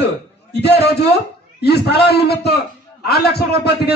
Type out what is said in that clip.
ఇదే రోజు ఈ స్థలాన్ని నిమిత్తం 6 లక్షల రూపాయలు.